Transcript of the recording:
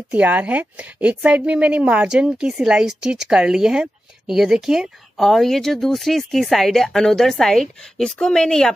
तैयार है। एक साइड में मैंने मार्जिन की सिलाई स्टिच कर ली है, ये देखिए। और ये जो दूसरी इसकी साइड है, अनदर साइड, इसको मैंने यहाँ।